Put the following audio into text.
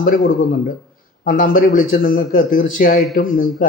Number കൊടുക്കുന്നുണ്ട്. ആ നമ്പറിൽ വിളിച്ച് നിങ്ങൾക്ക് തീർച്ചയായിട്ടും നിങ്ങൾക്ക്.